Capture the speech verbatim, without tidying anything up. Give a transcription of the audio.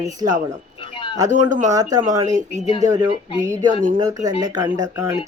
മനസ്സിലാവണം. അതുകൊണ്ട് മാത്രമാണ് ഇതിന്റെ ഒരു വീഡിയോ നിങ്ങൾക്ക് തന്നെ കണ്ട് കാണി.